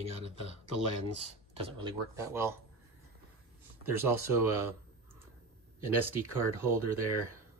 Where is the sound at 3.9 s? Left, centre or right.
Centre.